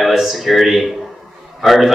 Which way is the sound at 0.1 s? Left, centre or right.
Centre.